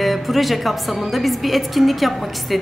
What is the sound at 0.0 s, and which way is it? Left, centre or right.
A woman's voice, centre.